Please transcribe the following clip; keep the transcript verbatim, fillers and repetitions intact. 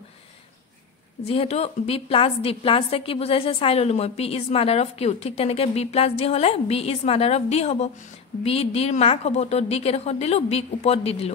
যিহেতু B plus D, প্লাছে কি বুজাইছে চাই ল'লোঁ মই, P is mother of Q. ঠিক তেনেকৈ B plus D হ'লে B is mother of D হ'ব, বি ডিৰ মাক হ'ব। তো ডিক এডোখৰত দিলোঁ, বিক ওপৰত দি দিলোঁ।